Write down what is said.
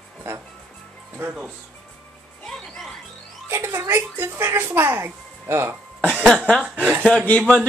Oh. Turtles. Into the ring to the finish flag! Oh. Keep on.